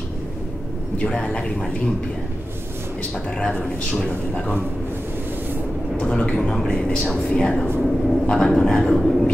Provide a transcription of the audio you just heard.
Llora a lágrima limpia, espatarrado en el suelo del vagón. Todo lo que un hombre desahuciado, abandonado,